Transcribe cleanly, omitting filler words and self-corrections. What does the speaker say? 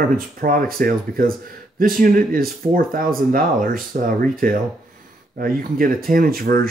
Garbage product sales, because this unit is $4,000 retail. You can get a 10-inch version.